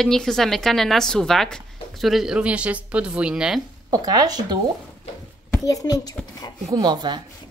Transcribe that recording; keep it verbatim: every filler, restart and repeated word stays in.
Nich zamykane na suwak, który również jest podwójny. Pokaż dół. Jest mięciutkie. Gumowe.